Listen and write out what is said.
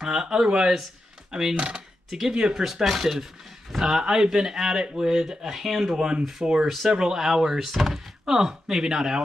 Otherwise, I mean, to give you a perspective, I have been at it with a hand one for several hours. Well, maybe not hours.